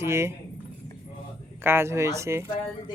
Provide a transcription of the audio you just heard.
দিয়ে কাজ হয়েছে।